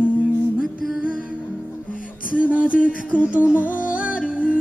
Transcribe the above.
またつまずくこともある。